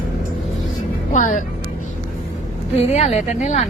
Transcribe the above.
ဟိုဘေးတွေကလည်းတနေ့လာ။